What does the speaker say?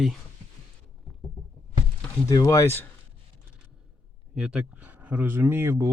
Девайс, я так розумію, було.